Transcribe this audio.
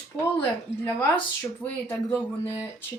Спойлер для вас, щоб ви так довго не чекали.